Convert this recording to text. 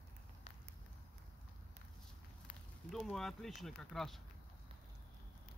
Думаю, отлично как раз.